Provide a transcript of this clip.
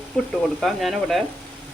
ഉപ്പിട്ട് കൊടുക്കാം. ഞാനിവിടെ